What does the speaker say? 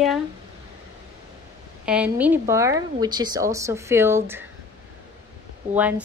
And mini bar, which is also filled one